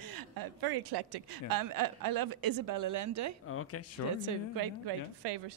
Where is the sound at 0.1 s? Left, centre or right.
Right.